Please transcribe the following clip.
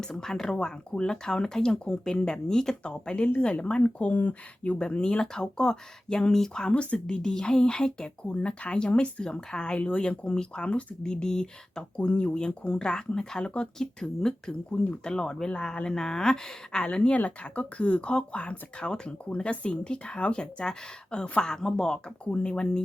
สัมพันธ์ระหว่างคุณและเขานะคะ ยังคงเป็นแบบนี้กันต่อไปเรื่อยๆ และมั่นคงอยู่แบบนี้แล้วเขาก็ยังมีความรู้สึกดีๆ ให้แก่คุณนะคะ ยังไม่เสื่อมคลายเลยยังคงมีความรู้สึกดีๆ ต่อคุณอยู่ยังคงรักนะคะ แล้วก็คิดถึงนึกถึงคุณอยู่ตลอดเวลาเลยนะแล้วเนี่ยแหละค่ะก็คือข้อความจากเขาถึงคุณนะคะสิ่งที่เขาอยากจะ ฝากมาบอกกับคุณในวันนี้